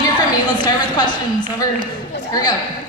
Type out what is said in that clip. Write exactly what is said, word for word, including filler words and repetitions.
Hear from you. Let's start with questions. Over. Here we go.